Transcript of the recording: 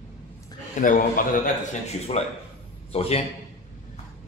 现在我们把这个袋子先取出来，首先。